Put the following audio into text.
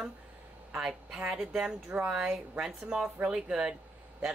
I patted them dry, rinsed them off really good. That